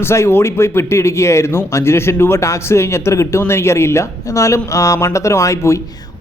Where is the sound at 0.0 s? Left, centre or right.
Left.